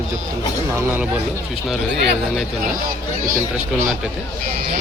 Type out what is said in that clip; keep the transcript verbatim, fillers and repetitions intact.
చెప్తున్నారు. నాలుగు నాలుగు బళ్ళు చూసినారు కదా, ఏ విధంగా అయితే ఉన్నా. మీకు ఇంట్రెస్ట్ ఉన్నట్టయితే.